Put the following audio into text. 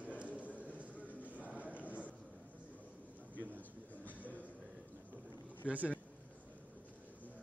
Your Excellency.